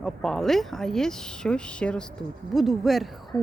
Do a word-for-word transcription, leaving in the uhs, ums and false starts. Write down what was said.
Опали, а є що ще ростуть. Буду вверху.